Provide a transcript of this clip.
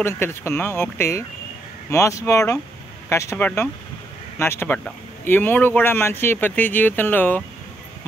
గురించి తెలుసుకుందాం. ఒకటి మోసపోవడం, కష్టపడడం, నష్టపడడం. ఈ మూడు కూడా మనిషి ప్రతి జీవితంలో.